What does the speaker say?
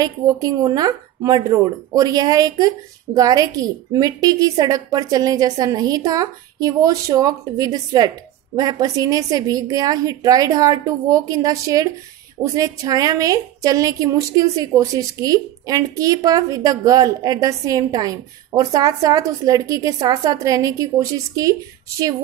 Walking on a mud road, और यह एक गारे की मिट्टी की सड़क पर चलने जैसा नहीं था। He was soaked with sweat, वह पसीने से भीग गया। He tried hard to walk in the shade, उसने छाया में चलने की मुश्किल से कोशिश की। And keep up with the girl at the same time, और साथ साथ उस लड़की के साथ साथ रहने की कोशिश की। शी।